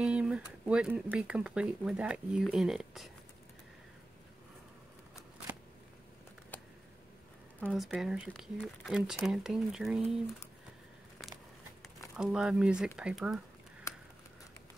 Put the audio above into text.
Wouldn't be complete without you in it. Oh, those banners are cute. Enchanting Dream. I love music paper.